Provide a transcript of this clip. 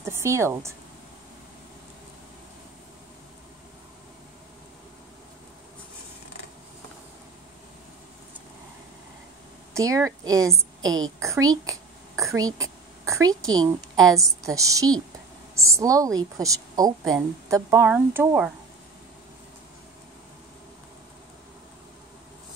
The field. There is a creak, creak, creaking as the sheep slowly push open the barn door.